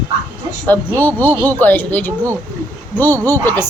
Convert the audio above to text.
ভু ভু ভু করে শুধু, ওই যে ভু ভু ভু করতেছে।